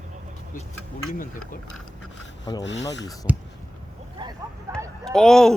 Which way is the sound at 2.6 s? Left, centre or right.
Left.